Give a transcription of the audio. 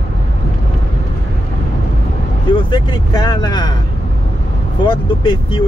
Se você clicar na foto do perfil.